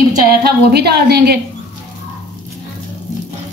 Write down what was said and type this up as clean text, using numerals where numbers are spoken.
बचाया था वो भी डाल देंगे।